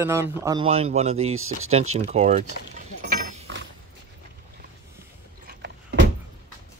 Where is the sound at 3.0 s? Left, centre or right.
Right.